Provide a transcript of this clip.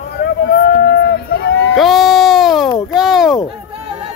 Go! Go!